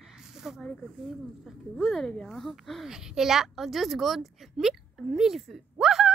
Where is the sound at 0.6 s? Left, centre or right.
Centre.